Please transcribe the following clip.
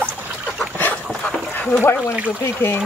The white one is a Peking.